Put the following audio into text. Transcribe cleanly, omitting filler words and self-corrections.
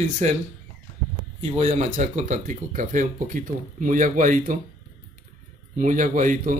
Pincel y voy a manchar con tantico café un poquito, muy aguadito, muy aguadito.